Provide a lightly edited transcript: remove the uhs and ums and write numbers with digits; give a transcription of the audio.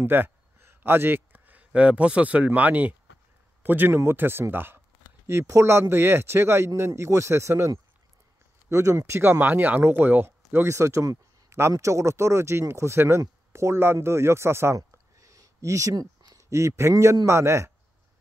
아직 버섯을 많이 보지는 못했습니다. 이 폴란드에 제가 있는 이곳에서는 요즘 비가 많이 안 오고요. 여기서 좀 남쪽으로 떨어진 곳에는 폴란드 역사상 100년 만에